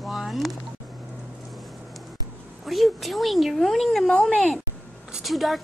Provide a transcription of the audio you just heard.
One. What are you doing? You're ruining the moment. It's too dark.